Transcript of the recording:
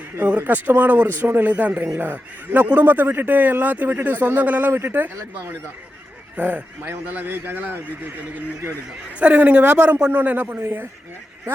ஒரு கஷ்டமான ஒரு சூழ்நிலை தான்றீங்களா? இல்லை குடும்பத்தை விட்டுட்டு எல்லாத்தையும் விட்டுட்டு சொந்தங்களெல்லாம் விட்டுட்டு எல்லாத்தையும் பார்க்க வேண்டியதான். மயம் வந்தாலும் வெயில் காஞ்செல்லாம் நிற்க வேண்டியதுதான். சரிங்க, நீங்கள் வியாபாரம் பண்ணணுன்னு என்ன பண்ணுவீங்க?